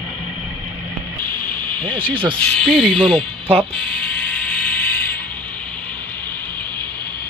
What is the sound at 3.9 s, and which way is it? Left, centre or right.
Ratchet, centre.